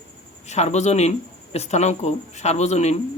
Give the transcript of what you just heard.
সার্বজনীন স্থানাঙ্ক, সার্বজনীন।